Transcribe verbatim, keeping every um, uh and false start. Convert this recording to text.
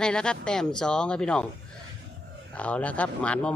ให้แล้วครับแต้มสองครับพี่น้อง เอาละครับหมานบ่